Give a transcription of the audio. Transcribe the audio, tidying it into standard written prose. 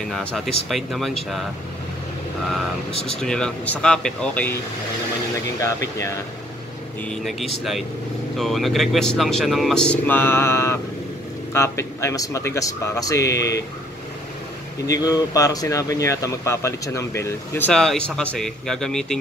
Na satisfied naman siya. Mas gusto niya lang sa kapit, okay. Okay naman yung naging kapit niya. Di nag-slide. So, nag-request lang siya ng mas makapit, ay mas matigas pa kasi hindi ko, parang sinabi niya yata magpapalit siya ng bell. Yung sa isa kasi, gagamitin